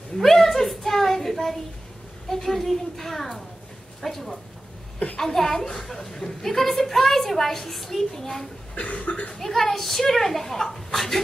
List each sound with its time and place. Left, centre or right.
0.2 s a sound: centre
2.2 s a woman's voice: centre
8.7 s cough: left
9.4 s a woman's voice: centre